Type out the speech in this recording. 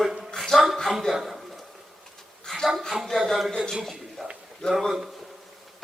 가장 담대하게 합니다. 가장 담대하게 하는 게 증직입니다. 여러분.